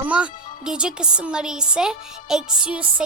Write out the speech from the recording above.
Ama gece kısımları ise eksi.